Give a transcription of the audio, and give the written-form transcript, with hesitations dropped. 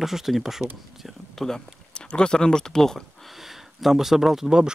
Хорошо, что не пошел туда. С другой стороны, может, и плохо. Там бы собрал тут бабушку.